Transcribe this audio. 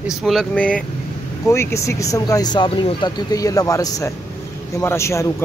इस मुल्क में कोई किसी किस्म का हिसाब नहीं होता क्योंकि ये लवारिस है। ये हमारा शाहरुख।